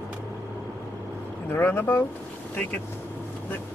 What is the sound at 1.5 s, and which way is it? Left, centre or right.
Speech, left.